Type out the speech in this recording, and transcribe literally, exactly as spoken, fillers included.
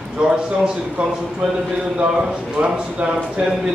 Georgetown City Council twenty million dollars, New Amsterdam ten million.